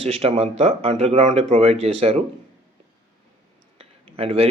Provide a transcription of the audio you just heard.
System అంతా under గ్రౌండే provide చేశారు. And very.